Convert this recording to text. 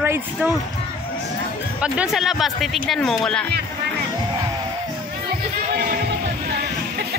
Rides to. Pag doon sa labas, titignan mo, wala.